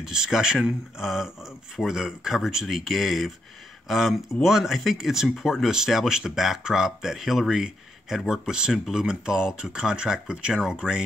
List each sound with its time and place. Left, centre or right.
0.0 s speech: centre
8.7 s speech: centre
9.0 s speech: centre
10.5 s speech: centre